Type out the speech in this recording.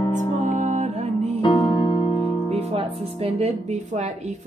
It's what I need. B flat suspended, B flat, E